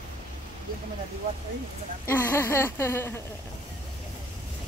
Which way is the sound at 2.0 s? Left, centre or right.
Centre.